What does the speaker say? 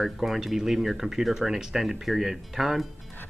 Going to be leaving your computer for an extended period of time.